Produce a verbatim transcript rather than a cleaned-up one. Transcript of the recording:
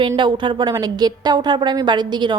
ট্রেনটা ওঠার পরে, মানে গেটটা ওঠার পরে আমি বাড়ির দিকে।